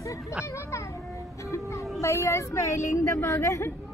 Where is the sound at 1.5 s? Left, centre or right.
Left.